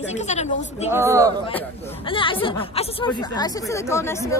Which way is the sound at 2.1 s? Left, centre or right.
Centre.